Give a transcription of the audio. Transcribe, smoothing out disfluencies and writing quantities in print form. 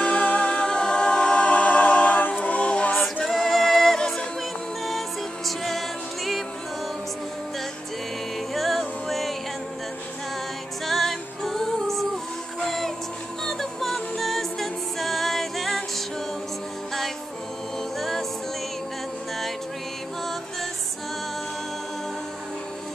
Sweet is the wind as it gently blows the day away and the night time comes. Great are the wonders that silence shows. I fall asleep and I dream of the sun.